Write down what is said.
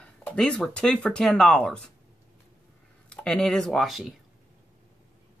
These were 2 for $10. And it is washi.